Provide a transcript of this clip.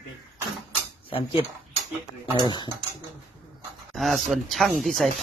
37 เออ ส่วนช่างที่ใส่